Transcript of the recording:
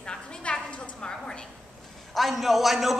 Not coming back until tomorrow morning. I know,